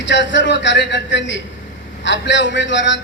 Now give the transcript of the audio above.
सर्व कार्यकर्त्यांनी आपल्या उमेदवारांचा.